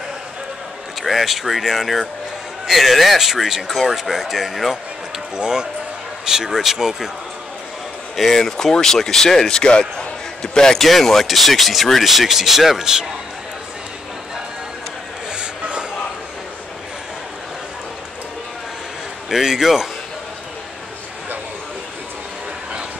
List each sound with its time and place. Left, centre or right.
1.0 s speech: centre
5.3 s speech: centre
8.2 s speech: centre
10.8 s speech: centre
15.3 s a sound: right
19.2 s a man's voice: centre